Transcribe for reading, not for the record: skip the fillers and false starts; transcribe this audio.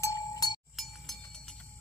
(no speech)